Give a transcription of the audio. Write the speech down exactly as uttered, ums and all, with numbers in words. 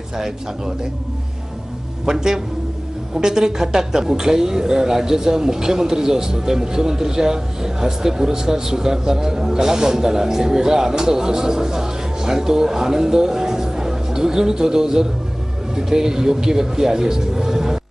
साहेब सांगत होते, पण ते कुठेतरी खटकतं. कुठल्याही राज्याचा मुख्यमंत्री जो असतो त्या मुख्यमंत्रीच्या हस्ते पुरस्कार स्वीकारताना कलावंताला एक वेगळा आनंद होत असतो आणि तो आनंद द्विगुणित होतो जर तिथे योग्य व्यक्ती आली असेल.